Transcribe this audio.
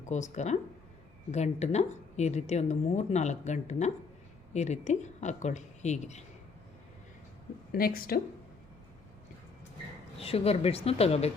ಅದಕ್ಕೋಸ್ಕರ ಗಂಟನ್ನ ಈ ರೀತಿ ಒಂದು 3-4 ಗಂಟನ್ನ ಈ ರೀತಿ ಹಾಕ್ಕೊಳ್ಳಿ ಹೀಗೆ. ನೆಕ್ಸ್ಟು ಶುಗರ್ ಬೀಡ್ಸ್ನ ತಗೋಬೇಕು.